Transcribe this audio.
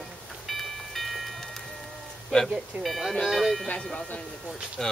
You'll get to it. Hi, Maddie. The basketball's under the porch.